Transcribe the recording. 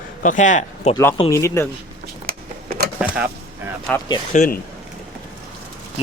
ก็แค่ปลดล็อกตรงนี้นิดนึง นะครับพับเก็บขึ้น